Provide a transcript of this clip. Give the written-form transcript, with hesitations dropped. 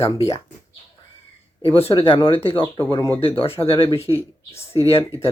Gambia. এবছরের জানুয়ারি থেকে অক্টোবরের মধ্যে 10,000-এর বেশি সিরিয়ান ইতালি।